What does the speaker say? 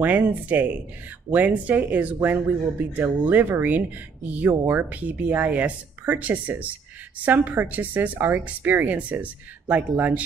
Wednesday. Wednesday is when we will be delivering your PBIS purchases. Some purchases are experiences like lunch.